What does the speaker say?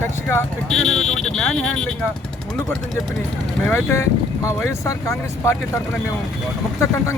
కక్షగా, వ్యక్తిగతమైనటువంటి మ్యాన్ హ్యాండ్లింగ్గా ఉండకూడదని చెప్పి మేమైతే మా వైఎస్ఆర్ కాంగ్రెస్ పార్టీ తరఫున మేము ముక్తకంఠంగా.